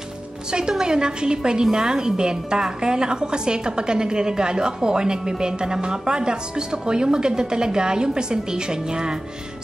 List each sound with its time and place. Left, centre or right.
0.5 s a woman's voice: right